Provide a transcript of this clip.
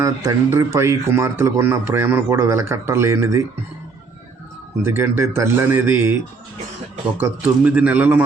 తండ్రిపై కుమార్తెలకు ఉన్న ప్రేమను కూడా వెలకట్టలేనిది. ఎందుకంటే తల్లి అనేది ఒక 9 నెలలు.